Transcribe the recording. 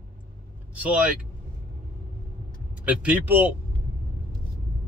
So, like, if people